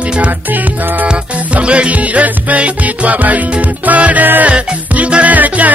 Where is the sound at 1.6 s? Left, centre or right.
Right.